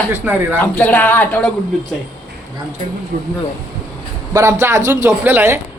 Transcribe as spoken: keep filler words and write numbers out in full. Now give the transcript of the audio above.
कृष्ण हरी राम. आमच्याकडे हा आठवडा गुड न्यूजचा आहे. आमच्याकडे पण गुड न्यूज. बरं, आमचा अजून झोपलेला आहे.